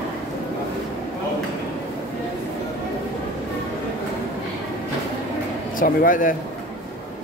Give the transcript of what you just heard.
Tommy, wait there.